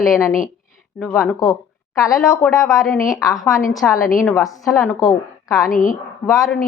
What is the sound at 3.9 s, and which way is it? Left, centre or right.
Speech, left.